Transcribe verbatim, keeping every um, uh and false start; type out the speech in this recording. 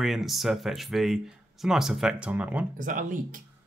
Sirfetch'd V. It's a nice effect on that one. Is that a leak?